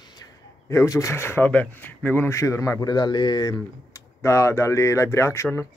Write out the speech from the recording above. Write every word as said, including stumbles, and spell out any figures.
E ho usato, vabbè, mi conoscete ormai pure dalle, da, dalle live reaction.